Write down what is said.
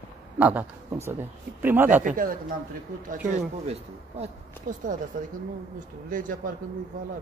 N-a dat, cum să dea? E prima dată. De fiecare dată când am trecut, aceeași poveste. Pe strada asta, adică nu știu, legea parcă nu-i valabilă.